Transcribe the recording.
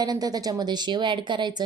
त्यानंतर त्याच्यामध्ये शेव ॲड करायचं.